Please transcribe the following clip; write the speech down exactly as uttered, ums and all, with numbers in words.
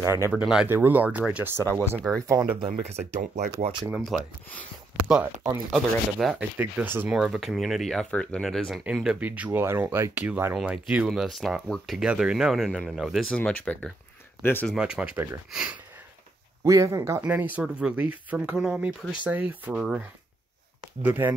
I never denied they were larger, I just said I wasn't very fond of them because I don't like watching them play. But on the other end of that, I think this is more of a community effort than it is an individual, I don't like you, I don't like you, and let's not work together. No, no, no, no, no. This is much bigger. This is much, much bigger. We haven't gotten any sort of relief from Konami, per se, for the pandemic.